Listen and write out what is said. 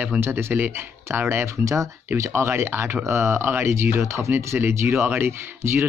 F हुन्छ, त्यसैले चारवटा एफ हुन्छ। त्यसपछि अगाडि 8, अगाडि 0 थप्ने, त्यसैले 0 अगाडि 0।